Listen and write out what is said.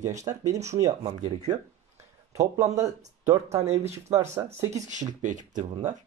Gençler, benim şunu yapmam gerekiyor. Toplamda 4 tane evli çift varsa 8 kişilik bir ekiptir bunlar.